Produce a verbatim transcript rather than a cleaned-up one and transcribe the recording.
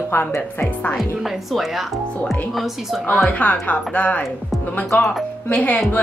ความแบบใส ดูหน่อยสวยอะ ๆ สวย เออสีสวย เอาไว้ทาทับได้ แล้วมันก็ไม่แห้งด้วย